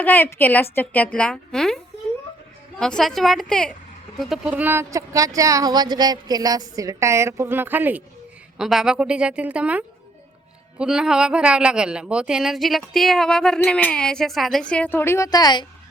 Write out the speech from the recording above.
गायब केलास चक्क्यातला, हं? असाच वाटते तू तर पूर्ण चक्काच्या हवाच गायब केला असतील, टायर पूर्ण खाली. मग बाबा कुठे जातील तर मग पूर्ण हवा भरावं लागेल. बहुत एनर्जी लगती है हवा भरने में, ऐसे सादे से थोड़ी होता है.